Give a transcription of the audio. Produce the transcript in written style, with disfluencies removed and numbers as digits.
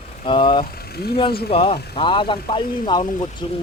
이면수가 가장 빨리 나오는 곳 중.